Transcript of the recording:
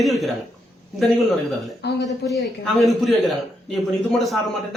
தெரிய வைக்கிறாங்க. இந்த நிகழ்வு நடக்குது அதுல. அவங்க அதை புரிய வைக்கிறாங்க. அவங்க எனக்கு புரிய வைக்கிறாங்க. நீ இப்ப இது மட்டும் சாப்பிட மாட்டேன்.